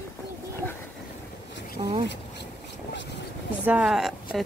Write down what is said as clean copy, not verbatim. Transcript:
За.